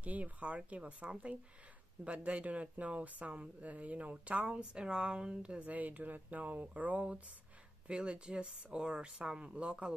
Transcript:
Kyiv, Kharkiv or something, but they do not know some, towns around, they do not know roads, villages, or some local.